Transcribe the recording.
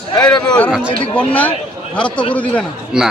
কারণ এদিক বন্যা, ভারত তো গরু দিবে না। না।